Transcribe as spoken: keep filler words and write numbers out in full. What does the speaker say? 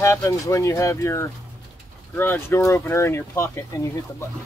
Happens when you have your garage door opener in your pocket and you hit the button.